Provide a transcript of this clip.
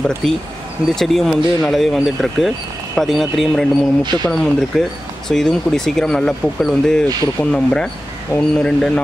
செம்பருத்தி இந்த செடியும் வந்து நல்லாவே வந்துட்டுருக்கு. பார்த்திங்கன்னா தெரியும் 2-3 முட்டுக்களும் வந்திருக்கு. ஸோ இதுவும் கூடிய சீக்கிரம் நல்ல பூக்கள் வந்து கொடுக்கும்னு நம்புகிறேன். 1 2.